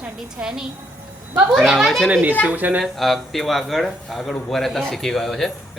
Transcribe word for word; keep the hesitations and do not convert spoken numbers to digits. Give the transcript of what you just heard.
ઠંડી છે નહીં. અને હવે છે ને નિશિવ છે ને એક્ટિવા આગળ આગળ ઊભા રહેતા શીખી ગયો છે.